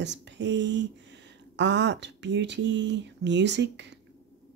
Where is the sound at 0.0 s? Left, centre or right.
Right.